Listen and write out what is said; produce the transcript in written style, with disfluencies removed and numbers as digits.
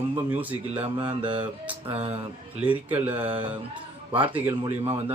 ரொம்ப மியூசிக் இல்லாமல் அந்த லிரிக்கல் வார்த்தைகள் மூலியமாக வந்து.